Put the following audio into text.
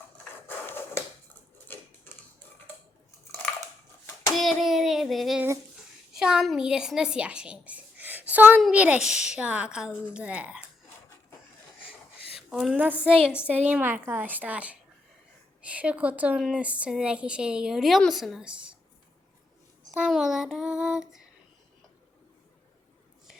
Şu an midesinde siyah şeyimiz. Son bir eşya kaldı. Onu da size göstereyim arkadaşlar. Şu kutunun üstündeki şeyi görüyor musunuz? Tam olarak.